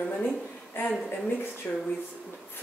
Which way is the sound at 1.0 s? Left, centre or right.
Left.